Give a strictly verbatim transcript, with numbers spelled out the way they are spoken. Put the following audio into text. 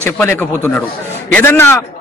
చెప్పలేకపోతున్నాడు. ఏదన్నా.